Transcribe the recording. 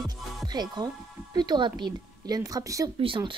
Très grand, plutôt rapide. Il a une frappe surpuissante.